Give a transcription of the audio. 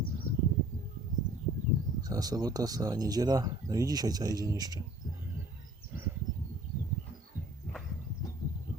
Cała sobota, cała niedziela, no i dzisiaj cały dzień jeszcze.